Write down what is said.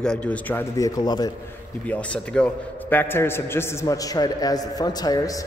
You got to do is drive the vehicle, love it, you'll be all set to go. Back tires have just as much tread as the front tires.